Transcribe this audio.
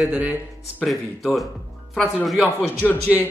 Încredere spre viitor. Fraților, eu am fost George.